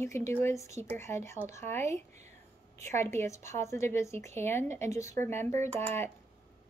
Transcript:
You can do is keep your head held high, try to be as positive as you can, and just remember that.